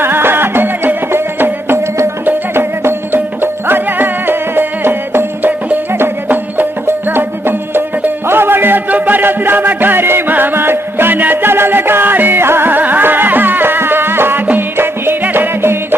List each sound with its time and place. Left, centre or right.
0.0 s music: right